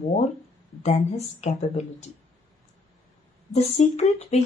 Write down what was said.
More than his capability. The secret.